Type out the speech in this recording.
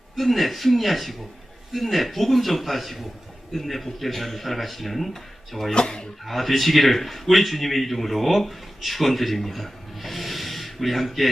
끝내 승리하시고 끝내 복음 전파하시고 끝내 복된 삶을 살아가시는 저와 여러분들 다 되시기를 우리 주님의 이름으로 축원드립니다. 우리 함께.